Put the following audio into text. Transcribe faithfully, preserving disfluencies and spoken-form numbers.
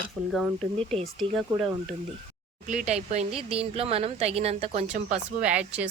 ఫుల్గా ఉంటుంది, టేస్టీగా కూడా ఉంటుంది. కంప్లీట్ అయిపోయింది. దీంట్లో మనం తగినంత కొంచెం పసుపు యాడ్.